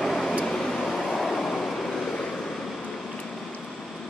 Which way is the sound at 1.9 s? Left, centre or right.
Centre.